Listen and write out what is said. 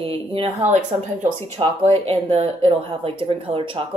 You know how like sometimes you'll see chocolate and it'll have like different colored chocolate.